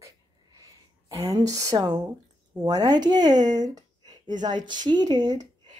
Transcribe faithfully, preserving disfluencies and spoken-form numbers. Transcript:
And so what I did is I cheated.